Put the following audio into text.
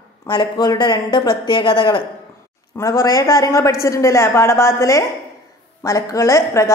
മലക്കുകളുടെ രണ്ട് പ്രത്യേകതകൾ. നമ്മൾ കുറേ കാര്യങ്ങൾ പഠിച്ചിട്ടുണ്ടല്ലേ പാഠഭാഗത്തിൽ. മലക്കുകൾ.